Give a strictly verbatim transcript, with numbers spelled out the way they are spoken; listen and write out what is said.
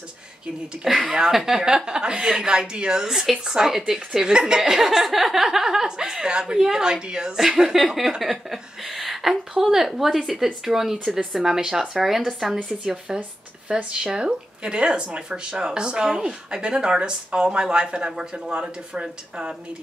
You need to get me out of here. I'm getting ideas. It's so. Quite addictive, isn't it? Yes. It's bad when yeah. you get ideas. And Paula, what is it that's drawn you to the Sammamish Arts Fair? I understand this is your first first show? It is my first show. Okay. So I've been an artist all my life, and I've worked in a lot of different uh, media.